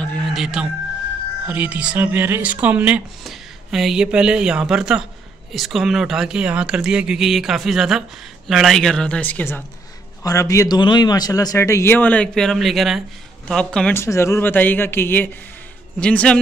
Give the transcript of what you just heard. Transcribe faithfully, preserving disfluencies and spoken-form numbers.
अभी मैं देता हूँ। और ये तीसरा पेयर है, इसको हमने ये पहले यहाँ पर था, इसको हमने उठा के यहाँ कर दिया क्योंकि ये काफ़ी ज़्यादा लड़ाई कर रहा था इसके साथ। और अब ये दोनों ही माशाल्लाह सेट है। ये वाला एक पेयर हम लेकर आए, तो आप कमेंट्स में ज़रूर बताइएगा कि ये जिनसे हम।